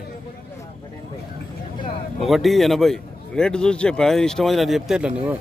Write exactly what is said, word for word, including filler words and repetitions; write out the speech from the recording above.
ఒకటి ఎనభై. రేటు చూసి చెప్పా, ఇష్టం అది చెప్తే ఎట్లా నువ్వు?